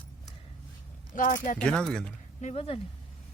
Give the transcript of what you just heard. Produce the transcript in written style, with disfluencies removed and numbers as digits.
गावातल्या घे ना अजून, घे ना. नाही, बस झाली.